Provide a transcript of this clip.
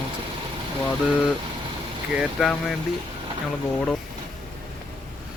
അപ്പോൾ അത് കയറ്റാൻ വേണ്ടി ഞങ്ങൾ ഗോഡൗൺ.